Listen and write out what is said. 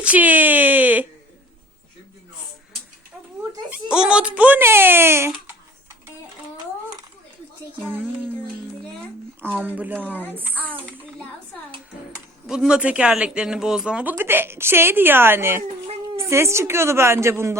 İçi. Burada Umut, bu ne? O bu tekerleği döndüren Ambulans. Ambulans aldı. Bunun da tekerleklerini bozdu ama. Bu bir de şeydi yani. Ses çıkıyordu bence bundan.